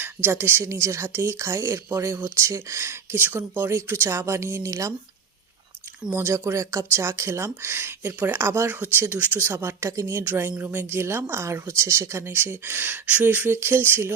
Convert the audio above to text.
যাতে সে নিজের হাতেই খায়। এরপরে হচ্ছে কিছুক্ষণ পরে একটু চা বানিয়ে নিলাম, মজা করে এক কাপ চা খেলাম। এরপরে আবার হচ্ছে দুষ্টু সাবারটাকে নিয়ে ড্রয়িং রুমে গেলাম, আর হচ্ছে সেখানে সে শুয়ে শুয়ে খেলছিল।